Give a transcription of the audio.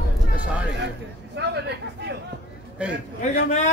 That's out of here. Hey. Way to go, Matt.